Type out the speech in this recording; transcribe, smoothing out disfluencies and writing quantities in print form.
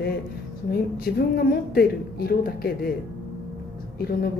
その自分が持っている色だけで色の